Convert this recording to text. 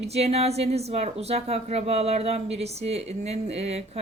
Bir cenazeniz var, uzak akrabalardan birisinin.